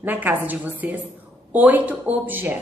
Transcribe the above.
Na casa de vocês, 8 objetos.